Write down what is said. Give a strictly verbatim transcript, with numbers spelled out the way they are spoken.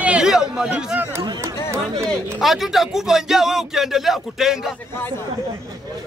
Hiyo umalizi. Hatutakufa njaa wewe ukiendelea kutenga.